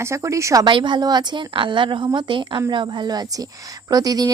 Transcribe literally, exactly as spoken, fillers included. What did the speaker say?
আশা করি সবাই ভালো আছেন। আল্লাহর রহমতে আমরাও ভালো আছি। প্রতিদিন।